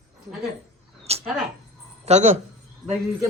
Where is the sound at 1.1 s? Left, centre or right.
Right.